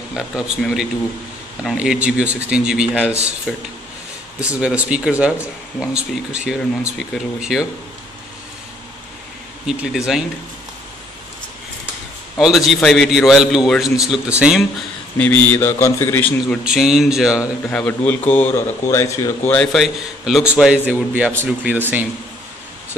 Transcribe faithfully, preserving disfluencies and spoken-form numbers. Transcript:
Laptop's memory to around eight G B or sixteen G B as fit. This is where the speakers are. One speaker here and one speaker over here. Neatly designed. All the G five eighty Royal Blue versions look the same. Maybe the configurations would change uh, to have a dual core or a Core i three or a Core i five. But looks wise, they would be absolutely the same. So